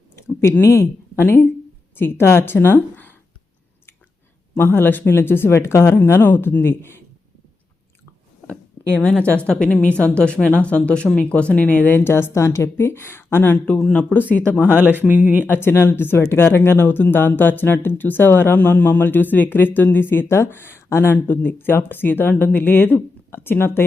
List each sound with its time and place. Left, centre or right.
0.6 s speech: left
4.5 s speech: left
9.0 s a woman's voice: centre
14.6 s speech: right
15.4 s speech: left